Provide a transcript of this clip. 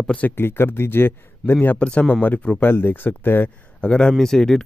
पर से क्लिक कर दीजिए। Then यहाँ पर से हम हमारी प्रोफाइल देख सकते हैं। अगर हम इसे एडिट